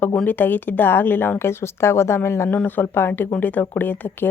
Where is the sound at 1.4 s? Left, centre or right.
Left.